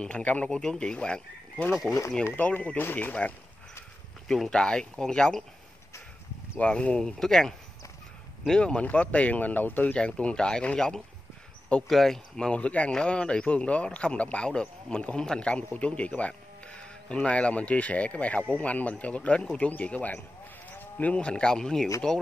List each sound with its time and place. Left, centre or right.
0.0 s speech: left
1.9 s speech: left
2.3 s speech: left
4.3 s speech: centre
6.6 s speech: centre
9.9 s speech: centre